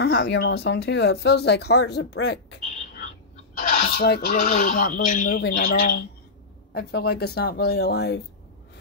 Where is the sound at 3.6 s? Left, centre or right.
Left.